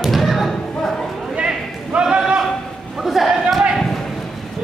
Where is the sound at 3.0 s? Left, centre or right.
Centre.